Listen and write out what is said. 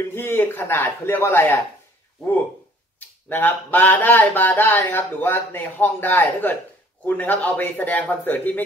ที่ขนาดเขาเรียกว่าอะไรอ่ะ วู นะครับบาร์ได้บาร์ได้นะครับ หรือว่าในห้องได้ถ้าเกิดคุณนะครับเอาไปแสดงคอนเสิร์ตที่ไม่